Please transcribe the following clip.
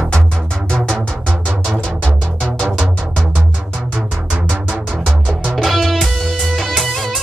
(no speech)